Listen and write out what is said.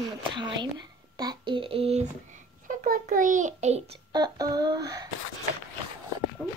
The time that it is technically 8.